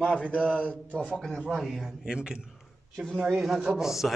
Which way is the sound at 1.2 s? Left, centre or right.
Centre.